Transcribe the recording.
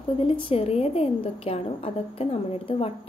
അപ്പോൾ ഇതിൽ ചെറിയത് എന്തൊക്കെയാണോ അതൊക്കെ നമ്മളെടുത്ത് വട്ടം.